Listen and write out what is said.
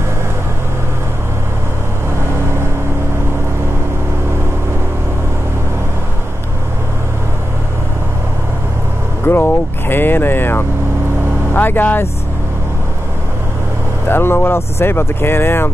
Good old Can-Am. Alright guys, I don't know what else to say about the Can-Am.